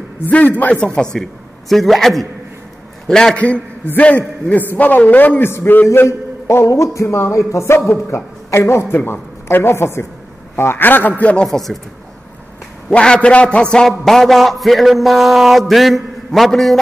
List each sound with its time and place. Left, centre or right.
0.3 s a man's voice: left
1.1 s a man's voice: centre
3.3 s a man's voice: centre; by 5.9 s left
6.7 s music: left
7.9 s a man's voice: left
8.9 s speech: left
11.4 s a man's voice: centre
12.9 s a man's voice: centre
13.8 s a man's voice: centre